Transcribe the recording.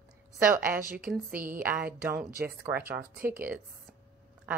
So as you can see, I don't just scratch off tickets. I